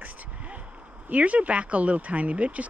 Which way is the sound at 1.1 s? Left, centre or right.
Right.